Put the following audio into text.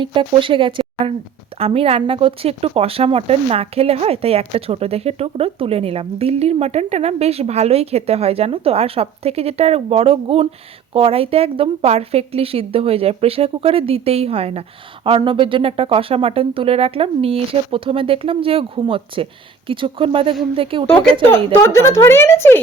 খানিকটা কষে গেছে। আর আমি রান্না করছি একটু কষা মটন, না খেলে হয়, তাই একটা ছোট দেখে টুকরো তুলে নিলাম। দিল্লির মাটনটা না বেশ ভালোই খেতে হয় জানো তো। আর সব থেকে যেটা বড় গুণ, কড়াইতে একদম পারফেক্টলি সিদ্ধ হয়ে যায়, প্রেশার কুকারে দিতেই হয় না। অর্ণবের জন্য একটা কষা মাটন তুলে রাখলাম। নিয়ে এসে প্রথমে দেখলাম যে ও ঘুমোচ্ছে, কিছুক্ষণ বাদে ঘুম থেকে উঠে গেছে। তোর জন্য থোড়ি এনেছি।